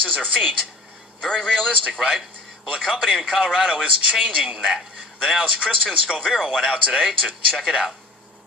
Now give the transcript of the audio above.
Or feet. Very realistic, right? Well, a company in Colorado is changing that. The Now's Kristen Skovira went out today to check it out.